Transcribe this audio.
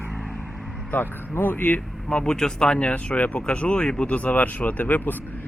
Так, ну і, мабуть, останнє, що я покажу, і буду завершувати випуск.